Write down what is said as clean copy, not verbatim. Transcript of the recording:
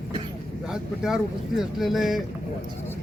व्यासपीठावर उपस्थित असलेले.